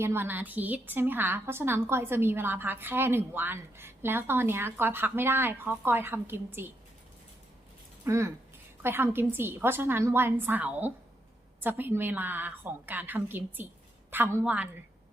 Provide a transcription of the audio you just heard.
ยนวันอาทิตย์ใช่ไหมคะ เพราะฉะนั้นกอยจะมีเวลาพักแค่1วัน แล้วตอนเนี้ยกอยพักไม่ได้ เพราะกอยทำกิมจิ กอยทำกิมจิ เพราะฉะนั้นวันเสาร์ จะเป็นเวลาของการทำกิมจิทั้งวัน